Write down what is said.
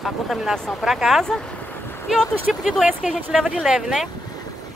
A contaminação para casa e outros tipos de doenças que a gente leva de leve, né?